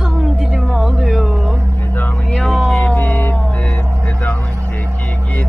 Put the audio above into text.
Kalın dilimi alıyor. Eda'nın keki bitti. Eda'nın keki gitti.